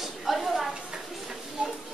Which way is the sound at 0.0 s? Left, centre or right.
Centre.